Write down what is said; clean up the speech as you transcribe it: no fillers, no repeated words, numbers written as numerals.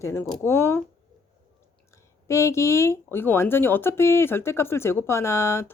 되는 거고, 빼기 이거 완전히 어차피 절대값을 제곱하나.